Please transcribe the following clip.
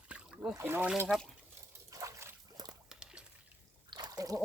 โอ้กินอนึงครับ